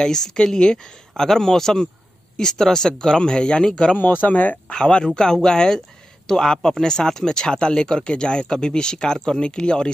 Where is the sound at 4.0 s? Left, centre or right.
Left.